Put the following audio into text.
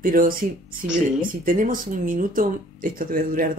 Pero si tenemos un minuto, esto debe durar.